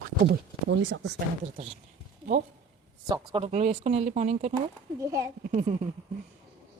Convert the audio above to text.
Only socks పైన తిరుగుతాడు. ఓ, socks కూడా నువ్వు వేసుకుని వెళ్ళి మార్నింగ్తో నువ్వు. Yes.